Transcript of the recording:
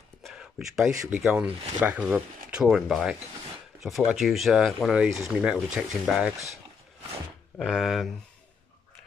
Which basically go on the back of a touring bike. So I thought I'd use one of these as my metal detecting bags.